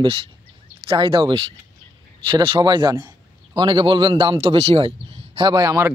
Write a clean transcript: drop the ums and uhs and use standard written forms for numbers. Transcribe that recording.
বেশি, চাহিদাও বেশি, সেটা সবাই জানে। অনেকে বলবেন দাম তো বেশি হয়। হ্যাঁ ভাই, আমার।